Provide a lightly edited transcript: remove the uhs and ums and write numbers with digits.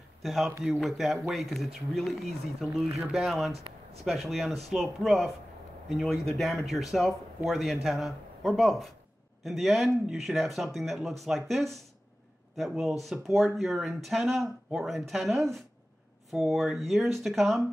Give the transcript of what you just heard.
to help you with that weight, because it's really easy to lose your balance, especially on a sloped roof, and you'll either damage yourself or the antenna or both. In the end, you should have something that looks like this that will support your antenna or antennas for years to come.